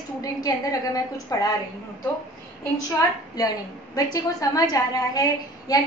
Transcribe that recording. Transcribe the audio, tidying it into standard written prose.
Student के अंदर अगर मैं कुछ पढ़ा रही हूँ तो। इंश्योर लर्निंग, बच्चे को समझ आ रहा है या।